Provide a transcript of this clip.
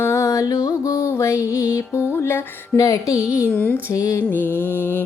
నాలుగు వైపుల నటించెనే.